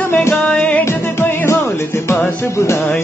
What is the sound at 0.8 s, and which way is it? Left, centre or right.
Music, left.